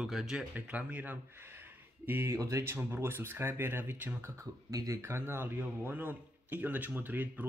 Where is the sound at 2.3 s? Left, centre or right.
Right.